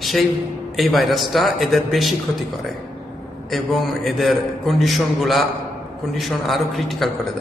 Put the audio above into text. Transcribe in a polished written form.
এই ভাইরাসটা এদের বেশি ক্ষতি করে এবং এদের কন্ডিশন আরও ক্রিটিক্যাল করে দেয়।